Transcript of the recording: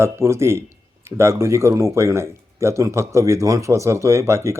तात्पुरती डागडुजी करून उपयोग नाही. त्यातून फक्त विध्वंस पसरतोय, बाकी.